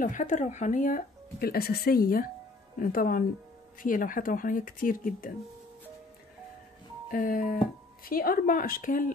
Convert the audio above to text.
اللوحات الروحانية الأساسية، طبعا في لوحات روحانية كتير جدا، في أربع أشكال.